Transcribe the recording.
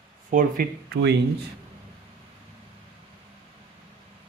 4 feet 2 inch.